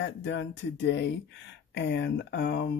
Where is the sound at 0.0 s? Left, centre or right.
Left.